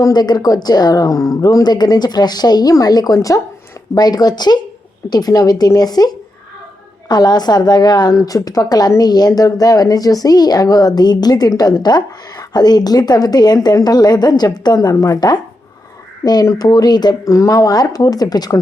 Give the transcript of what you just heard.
Room దగ్గరకు వచ్చి, room దగ్గర నుంచి ఫ్రెష్ అయ్యి మళ్ళీ కొంచెం బయటకు వచ్చి టిఫిన్ అవి తినేసి అలా సరదాగా చుట్టుపక్కల అన్నీ ఏం దొరుకుతాయి అవన్నీ చూసి, అగో అది ఇడ్లీ తింటుందట. అది ఇడ్లీ తప్పితే ఏం తినటం లేదని చెప్తుంది అనమాట. నేను పూరి, మా వారు పూరి తెప్పించుకుంటారు.